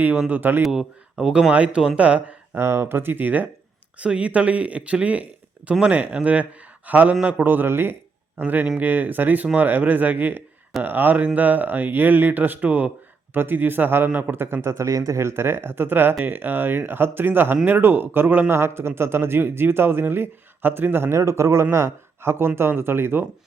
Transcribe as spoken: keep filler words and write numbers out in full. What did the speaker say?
ಈ ಒಂದು ತಳಿ ಉಗಮ ಆಯಿತು ಅಂತ ಆ, ಪ್ರತೀತಿ ಇದೆ. ಸೊ ಈ ತಳಿ ಆ್ಯಕ್ಚುಲಿ ತುಂಬಾ ಅಂದರೆ ಹಾಲನ್ನು ಕೊಡೋದ್ರಲ್ಲಿ ಅಂದರೆ ನಿಮಗೆ ಸರಿ ಸುಮಾರು ಆ್ಯಾವ್ರೇಜ್ ಆಗಿ ಆರರಿಂದ ಏಳು ಲೀಟ್ರಷ್ಟು ಪ್ರತಿ ದಿವಸ ಹಾಲನ್ನು ಕೊಡ್ತಕ್ಕಂಥ ತಳಿ ಅಂತ ಹೇಳ್ತಾರೆ. ಹತ್ತತ್ರ ಆ, ಹತ್ತರಿಂದ ಹನ್ನೆರಡು ಕರುಗಳನ್ನು ಹಾಕ್ತಕ್ಕಂಥ, ತನ್ನ ಜೀವ ಜೀವಿತಾವಧಿನಲ್ಲಿ ಹತ್ತರಿಂದ ಹನ್ನೆರಡು ಕರುಗಳನ್ನು ಹಾಕುವಂಥ ಒಂದು ತಳಿ ಇದು.